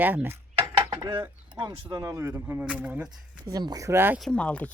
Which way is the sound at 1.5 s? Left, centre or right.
Right.